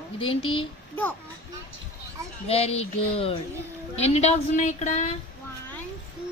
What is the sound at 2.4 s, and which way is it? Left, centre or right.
Speech, left.